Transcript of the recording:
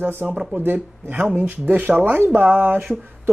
Para poder realmente deixar lá embaixo.